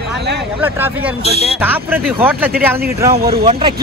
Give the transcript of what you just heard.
எவ்வளவு டிராஃபிக்கா இருக்குன்னு சொல்லிட்டு சாப்பிட்றதுக்கு ஹோட்டலை தேடி அலைஞ்சிக்கிட்டு இருக்கோம். ஒரு 1.5.